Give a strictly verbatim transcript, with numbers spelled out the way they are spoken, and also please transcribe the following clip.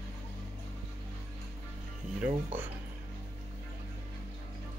Hier ook.